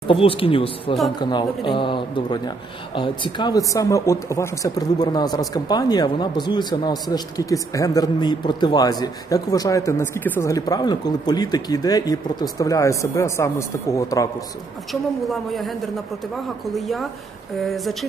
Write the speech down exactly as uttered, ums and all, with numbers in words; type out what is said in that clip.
Павловський Ньюс, телеграм-канал. Добрий день. А, Доброго дня. А, Цікавить саме от ваша вся передвиборна зараз кампанія, вона базується на все ж таки якійсь гендерній противазі. Як ви вважаєте, наскільки це взагалі правильно, коли політик йде і протиставляє себе саме з такого от ракурсу? А в чому була моя гендерна противага, коли я е, зачитувала